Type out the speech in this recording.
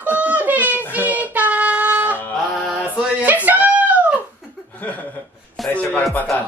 こうでした。ああ、そういうやつ。最初からパターン。